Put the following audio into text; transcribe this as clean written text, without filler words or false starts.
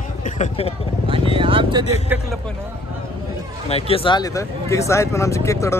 आणि आमच्या ते टकलं पण आहे. नाही, केस आले तर केस आहेत, पण आमचे केक.